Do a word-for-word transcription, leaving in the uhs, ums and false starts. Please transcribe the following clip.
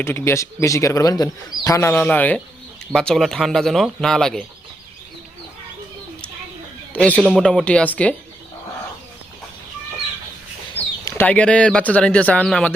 একটু বেশি কেয়ার করবেন যেন ঠান্ডা না লাগে, বাচ্চাগুলো ঠান্ডা যেন না লাগে। তো এই ছিল মোটামুটি আজকে। টাইগারের বাচ্চা যারা নিতে চান আমাদের।